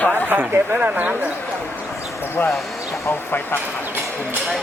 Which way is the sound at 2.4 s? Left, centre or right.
Left.